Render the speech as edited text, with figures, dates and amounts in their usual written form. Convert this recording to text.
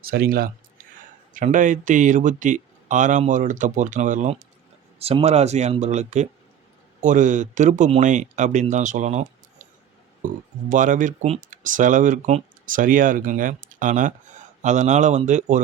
சரிங்களா? 2026ஆம் வருடத்தை பொறுத்தவரையிலும் சிம்மராசி அன்பர்களுக்கு ஒரு திருப்பு முனை அப்படின்னு தான் சொல்லணும். வரவிற்கும் செலவிற்கும் சரியாக இருக்குங்க. ஆனால் அதனால் வந்து ஒரு